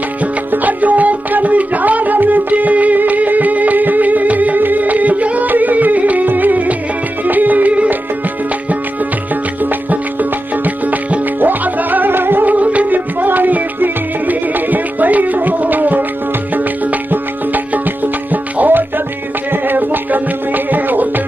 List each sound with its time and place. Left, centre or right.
0.2 s music: right
10.6 s music: right
18.0 s music: right